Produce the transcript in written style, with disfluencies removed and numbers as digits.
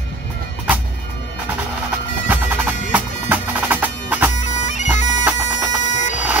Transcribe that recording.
(no speech)